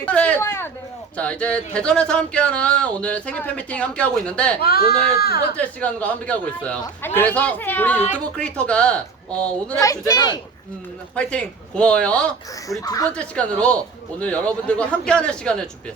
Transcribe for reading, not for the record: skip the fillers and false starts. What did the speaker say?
치워야 돼요. 자, 이제 대전에서 함께하는 오늘 생일 팬미팅 함께하고 있는데 오늘 두 번째 시간과 함께하고 있어요. 그래서 우리 유튜브 크리에이터가 오늘의 주제는 화이팅! 고마워요. 우리 두 번째 시간으로 오늘 여러분들과 함께하는 시간을 준비했어요.